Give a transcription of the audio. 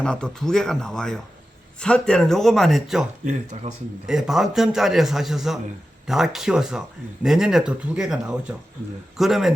하나 또 두 개가 나와요. 살 때는 요거만 했죠. 예, 작았습니다. 예, 반틈짜리를 사셔서 예. 다 키워서 내년에 또 두 개가 나오죠. 예. 그러면.